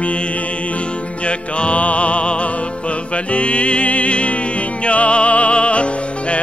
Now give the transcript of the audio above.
Minha capa velhinha.